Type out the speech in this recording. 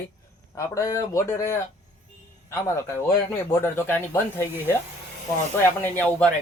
આપણે બોર્ડરે આમાં તો કઈ હોય નહીં, બોર્ડર તો કે આની બંધ થઈ ગઈ છે, પણ તોય આપણે ત્યાં ઊભા.